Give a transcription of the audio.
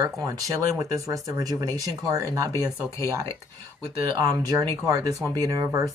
Work on chilling with this rest and rejuvenation card and not being so chaotic. With the journey card, this one being in reverse.